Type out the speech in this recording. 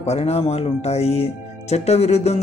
పరిణామాలుంటాయి. చట్టవిరుద్ధంగా.